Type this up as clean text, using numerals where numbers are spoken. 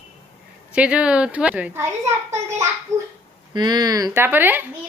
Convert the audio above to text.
ସେ ଯୋଉ ଥୁଆ। ହୁଁ, ତାପରେ।